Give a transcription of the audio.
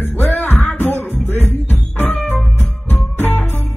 Where I want to be.